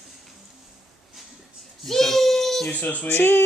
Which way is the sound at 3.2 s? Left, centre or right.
Left.